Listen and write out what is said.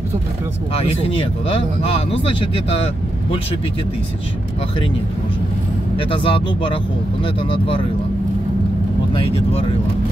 500 красков. А, их нету, да? Да. А, ну значит где-то больше 5000. Охренеть можно. Это за одну барахолку, но это на два рыла. Вот на эти два рыла.